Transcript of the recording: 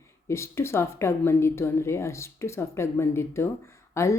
ಎಷ್ಟು ಸಾಫ್ಟಾಗಿ ಬಂದಿತ್ತು ಅಂದರೆ ಅಷ್ಟು ಸಾಫ್ಟಾಗಿ ಬಂದಿತ್ತು. ಅಲ್ಲಿ.